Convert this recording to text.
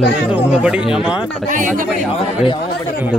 உங்கபடி ஆமா. இந்த.